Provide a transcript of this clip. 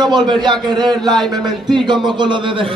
No volvería a quererla y me mentí como con lo de dejar.